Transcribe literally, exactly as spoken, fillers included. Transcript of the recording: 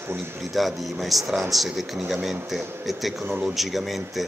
Disponibilità di maestranze tecnicamente e tecnologicamente.